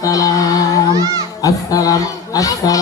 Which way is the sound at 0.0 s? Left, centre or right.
Left.